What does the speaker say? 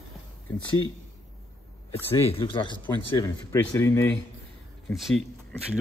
You can see it's there. It looks like it's 0.7. If you press it in there, you can see if you